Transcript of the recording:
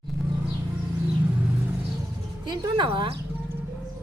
తింటున్నావా?